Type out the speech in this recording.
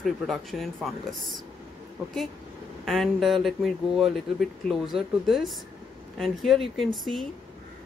Reproduction in fungus. Okay, and let me go a little bit closer to this, and here you can see